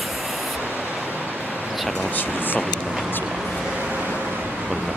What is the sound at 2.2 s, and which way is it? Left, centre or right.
Speech, left.